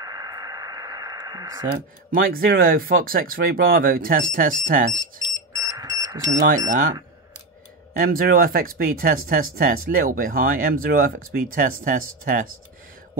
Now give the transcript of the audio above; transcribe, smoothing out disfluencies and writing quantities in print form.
So, Mike 0, Fox X-Ray Bravo, test, test, test. Doesn't like that. M0FXB, test, test, test. Little bit high. M0FXB, test, test, test.